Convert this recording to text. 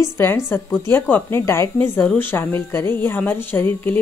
friends, सतपुतिया को अपने diet में ज़रूर शामिल करें, ये हमारे शरीर के लिए